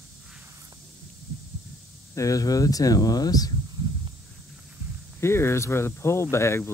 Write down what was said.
There's where the tent was. Here's where the pole bag